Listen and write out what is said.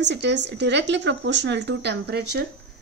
It is directly proportional to temperature.